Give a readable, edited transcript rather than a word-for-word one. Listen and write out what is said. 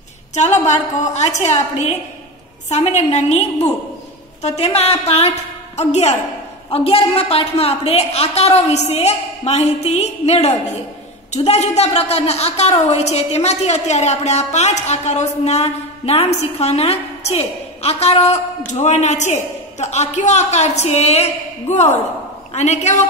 ચાલો બાળકો, આ છે આપણી સામાન્ય જ્ઞાનની બુક. તો તેમાં પાઠ 11, 11મા પાઠમાં આપણે આકારો વિશે માહિતી મેળવીએ. જુદા જુદા પ્રકારના આકારો હોય છે, તેમાંથી અત્યારે આપણે આ 5 આકારોના નામ શીખવાના છે, આકારો જોવાના છે. તો આ કયો આકાર છે? ગોળ. અને કેવો